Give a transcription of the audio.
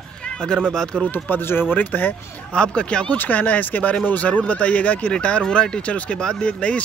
अगर मैं बात करूं तो पद जो है वो रिक्त हैं। आपका क्या कुछ कहना है इसके बारे में वो ज़रूर बताइएगा कि रिटायर हो रहा है टीचर, उसके बाद भी एक नई।